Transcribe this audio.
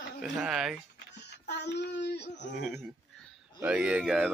Say hi. Oh yeah, guys.